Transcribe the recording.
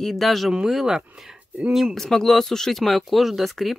И даже мыло не смогло осушить мою кожу до скрипа.